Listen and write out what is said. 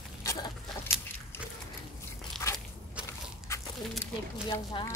우리 제 구경 다.